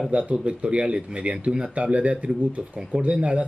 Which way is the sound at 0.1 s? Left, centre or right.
Right.